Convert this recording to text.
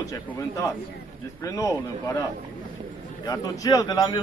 Cuvântat despre noul împărat. Iar tu cel de la